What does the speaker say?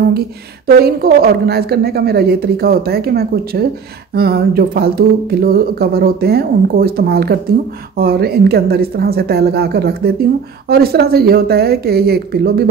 होंगी। तो इनको ऑर्गेनाइज़ करने का मेरा ये तरीका होता है कि मैं कुछ जो फालतू पिलो कवर होते हैं उनको इस्तेमाल करती हूँ और इनके अंदर इस तरह से तय लगा कर रख देती हूँ। और इस तरह से ये होता है कि ये एक पिलो भी।